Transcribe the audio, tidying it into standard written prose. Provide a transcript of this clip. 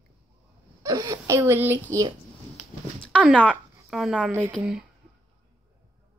I will lick you. I'm not making.